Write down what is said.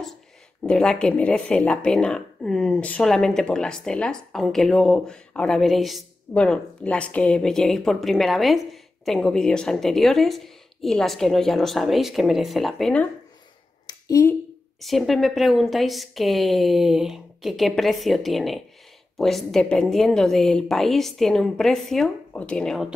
De verdad que merece la pena solamente por las telas, aunque luego ahora veréis, bueno, las que lleguéis por primera vez, tengo vídeos anteriores y las que no ya lo sabéis que merece la pena. Y siempre me preguntáis qué precio tiene. Pues dependiendo del país tiene un precio o tiene otro.